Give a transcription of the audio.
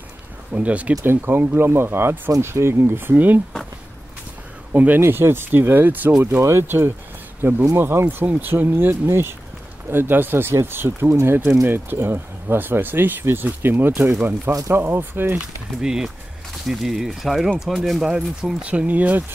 Und das gibt ein Konglomerat von schrägen Gefühlen. Und wenn ich jetzt die Welt so deute, der Bumerang funktioniert nicht, dass das jetzt zu tun hätte mit, was weiß ich, wie sich die Mutter über den Vater aufregt, wie die Scheidung von den beiden funktioniert.